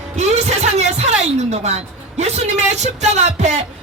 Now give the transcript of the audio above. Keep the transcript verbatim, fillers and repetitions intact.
이 세상에 살아있는 동안 예수님의 십자가 앞에.